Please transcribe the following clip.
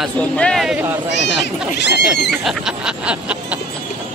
सोमवार।